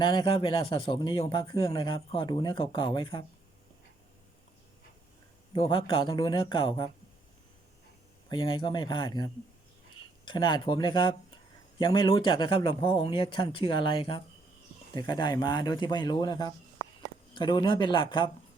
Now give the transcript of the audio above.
นะครับ เวลาสะสมนิยมพระเครื่องนะครับ ก็ดูเนื้อเก่าๆไว้ครับ ดูพระเก่าต้องดูเนื้อเก่าครับ เพราะยังไงก็ไม่พลาดครับ ขนาดผมนะครับ ยังไม่รู้จักนะครับหลวงพ่อองค์นี้ท่านชื่ออะไรครับ แต่ก็ได้มาโดยที่ไม่รู้นะครับ ก็ดูเนื้อเป็นหลักครับ